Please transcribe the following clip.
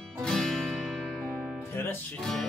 照らして。